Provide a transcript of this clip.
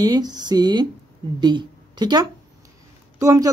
C D, ठीक है। तो हम